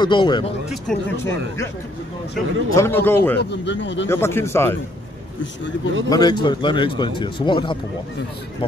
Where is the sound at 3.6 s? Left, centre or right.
Left.